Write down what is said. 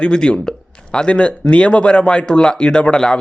പരിമിതിയുണ്ട്. അതിന് നിയമപരമായിട്ടുള്ള ഇടപെടൽ.